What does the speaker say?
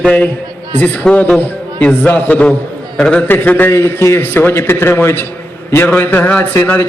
Людей зі сходу і з заходу, ради тих людей, які сьогодні підтримують євроінтеграцію, навіть.